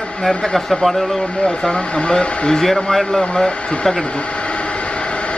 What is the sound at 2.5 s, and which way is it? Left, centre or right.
A man's voice, centre.